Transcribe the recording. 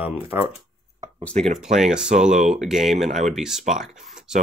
If I was thinking of playing a solo game, and I would be Spock. So